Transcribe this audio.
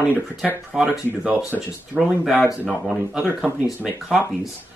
Wanting to protect products you develop, such as throwing bags and not wanting other companies to make copies.